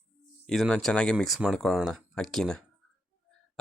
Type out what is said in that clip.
ಇದನ್ನು ಚೆನ್ನಾಗಿ ಮಿಕ್ಸ್ ಮಾಡ್ಕೊಳ್ಳೋಣ ಅಕ್ಕಿನ.